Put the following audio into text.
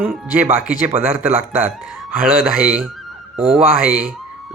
जे बाकीचे पदार्थ लागतात, हळद आहे, ओवा आहे.